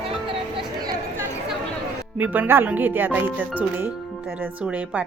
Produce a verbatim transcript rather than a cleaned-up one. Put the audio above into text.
मी पण घालून घेते आता इथं चुडे. तर चुडे पाट.